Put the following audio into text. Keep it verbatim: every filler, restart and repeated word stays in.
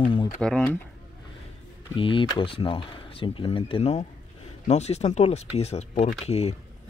Muy, muy perrón. Y pues no, simplemente no. No, sí están todas las piezas, porque.